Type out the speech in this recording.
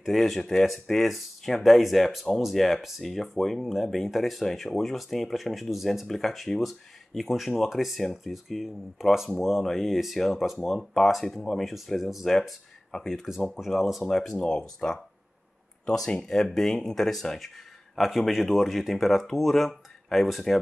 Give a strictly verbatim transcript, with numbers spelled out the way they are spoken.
três, G T S T, tinha dez apps, onze apps, e já foi, né, bem interessante. Hoje você tem praticamente duzentos aplicativos e continua crescendo. Acredito que no próximo ano aí, esse ano, próximo ano, passe aí tranquilamente os trezentos apps. Acredito que eles vão continuar lançando apps novos, tá? Então assim, é bem interessante. Aqui o medidor de temperatura, aí você tem a